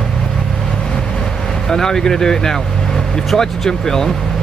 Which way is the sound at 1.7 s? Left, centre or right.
Centre.